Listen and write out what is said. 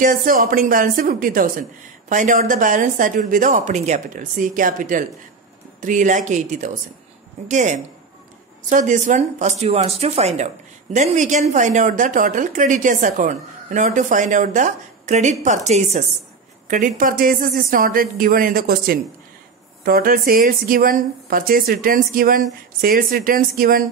Opening balance 50,000. Find out the balance, that will be the opening capital. C capital 3,80,000. Okay. So this one first you wants to find out. Then we can find out the total creditors account. In order to find out the credit purchases. Credit purchases is not yet given in the question. Total sales given, purchase returns given, sales returns given.